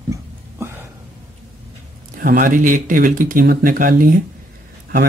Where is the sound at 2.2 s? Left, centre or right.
Right.